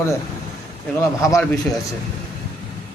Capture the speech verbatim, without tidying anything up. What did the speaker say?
এগুলো ভাবার বিষয় আছে।